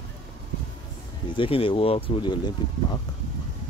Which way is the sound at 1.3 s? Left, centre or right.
Left.